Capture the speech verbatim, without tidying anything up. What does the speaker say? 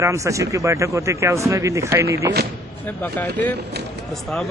ग्राम सचिव की बैठक होती, क्या उसमें भी दिखाई नहीं दिया? बाकायदे प्रस्ताव।